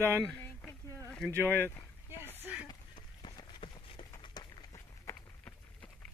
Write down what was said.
Done. Thank you. Enjoy it. Yes.